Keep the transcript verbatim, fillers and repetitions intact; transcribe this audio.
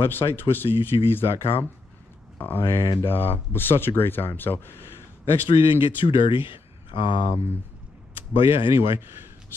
Website, twisted U T Vs dot com, and uh, it was such a great time. So X three didn't get too dirty. Um, but yeah, anyway.